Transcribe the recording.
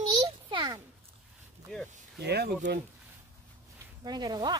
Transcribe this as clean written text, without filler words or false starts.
Need some. Here. Yeah, we're going. We're gonna get a lot.